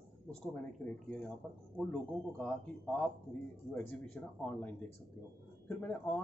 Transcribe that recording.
उसको मैंने क्रिएट किया यहाँ पर और लोगों को कहा कि आप मेरी जो एग्जीबिशन है ऑनलाइन देख सकते हो। फिर मैंने।